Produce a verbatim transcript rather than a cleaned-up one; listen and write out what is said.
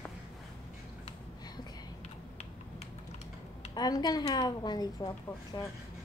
Okay. I'm gonna have one of these raw pork chops.